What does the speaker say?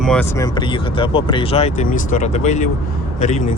Може самим приїхати, або приїжджайте, місто Радивилів, Рівненська.